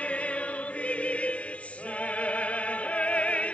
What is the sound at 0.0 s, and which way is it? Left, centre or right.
Choir, left.